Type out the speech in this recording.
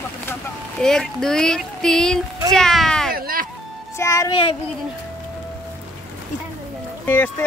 1 2 3 4 4 मै आइपुगिदिनु। यस्तै।